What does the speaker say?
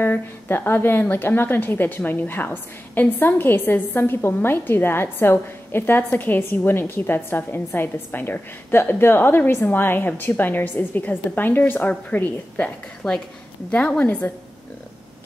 The oven, like I'm not going to take that to my new house. In some cases, some people might do that. So if that's the case, you wouldn't keep that stuff inside this binder. The other reason why I have two binders is because the binders are pretty thick. Like that one is a,